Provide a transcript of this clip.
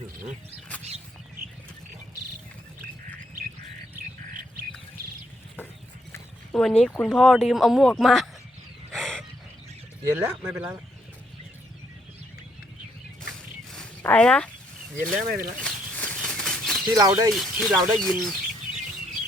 วันนี้คุณพ่อลืมเอาหมวกมา เย็นแล้วไม่เป็นไรละ อะไรนะ เย็นแล้วไม่เป็นไรที่เราได้ยิน